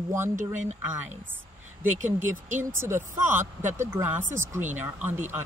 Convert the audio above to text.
Wandering eyes. They can give in to the thought that the grass is greener on the other.